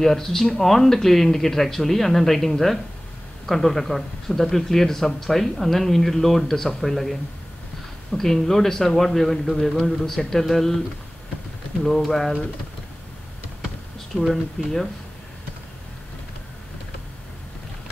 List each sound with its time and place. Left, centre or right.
0.0 s speech: centre
11.8 s speech: centre
13.9 s speech: centre